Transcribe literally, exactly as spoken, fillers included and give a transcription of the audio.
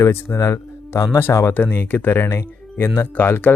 വെച്ചതിനാൽ തന്ന ശാപത്തെ നീക്കിത്തരണേ എന്ന് കാൽക്കൽ.